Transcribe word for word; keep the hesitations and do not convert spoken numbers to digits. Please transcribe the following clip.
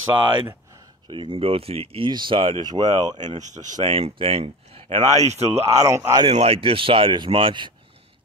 Side, so you can go to the east side as well, and it's the same thing. And I used to, I don't, I didn't like this side as much.